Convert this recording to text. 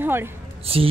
Mejores. Sí.